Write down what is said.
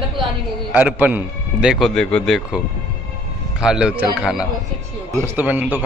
अर्पण देखो देखो देखो, खा लो चल खाना। दोस्तों मैंने तो।